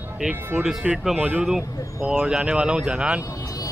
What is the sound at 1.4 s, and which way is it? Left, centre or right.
Speech, centre.